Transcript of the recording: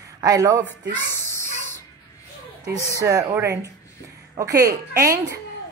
I love this orange. Okay, and.